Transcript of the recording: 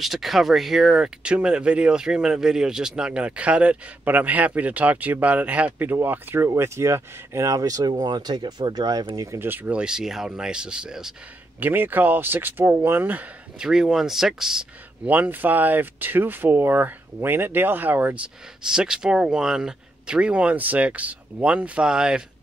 To cover here. 2-minute video, 3-minute video is just not going to cut it, but I'm happy to talk to you about it, happy to walk through it with you, and obviously we want to take it for a drive and you can just really see how nice this is. Give me a call, 641-316-1524, Wayne at Dale Howard's, 641-316-1524.